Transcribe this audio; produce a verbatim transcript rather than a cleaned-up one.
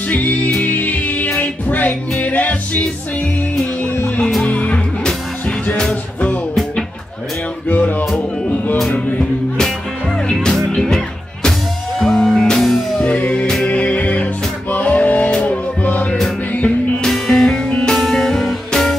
She ain't pregnant as she seems. She just full of them good old butter beans. Yeah, she's full of butter beans.